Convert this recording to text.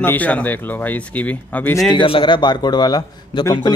Condition देख लो भाई इसकी भी, अभी स्टिकर लग रहा है बारकोड वाला जो कंपनी।